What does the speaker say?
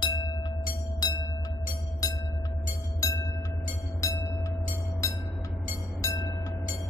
(no speech)